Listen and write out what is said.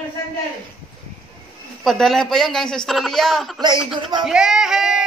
Padala pa yan galing sa Australia. Laigo na ba? Yay!